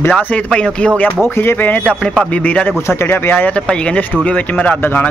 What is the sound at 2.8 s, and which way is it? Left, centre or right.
Speech, left.